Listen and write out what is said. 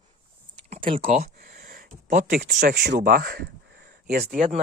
Tylko po tych trzech śrubach jest jedna.